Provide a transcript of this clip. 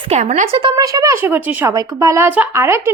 কেমন আছো তোমরা সবাই? আশা করছি সবাই খুব ভালো আছো। আরো একটি